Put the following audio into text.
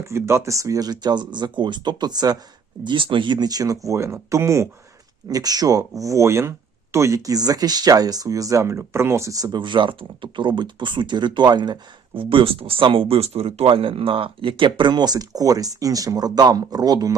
Віддати своє життя за когось. Тобто це дійсно гідний чинок воїна. Тому, якщо воїн, той, який захищає свою землю, приносить себе в жертву, тобто робить, по суті, ритуальне вбивство, самовбивство ритуальне, на яке приносить користь іншим родам, роду.